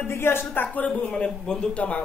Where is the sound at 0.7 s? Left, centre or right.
Left.